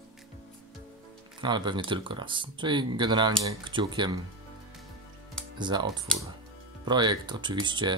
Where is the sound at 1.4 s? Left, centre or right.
Centre.